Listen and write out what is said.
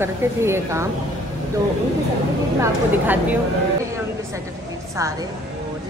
करते थे ये काम, तो उनके सर्टिफिकेट मैं आपको दिखाती हूँ। ये उनके सर्टिफिकेट सारे। और।